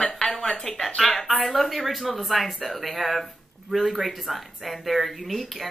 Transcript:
I don't want to take that chance. I love the original designs, though. They have really great designs, and they're unique.